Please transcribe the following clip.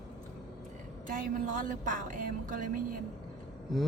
ใจมันร้อนหรือเปล่าแอร์มันก็เลยไม่เย็น